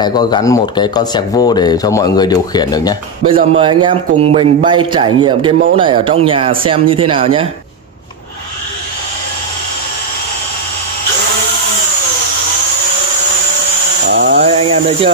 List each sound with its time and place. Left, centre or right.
0.0 s speech: centre
3.3 s speech: centre
14.0 s a sound: right
14.4 s speech: right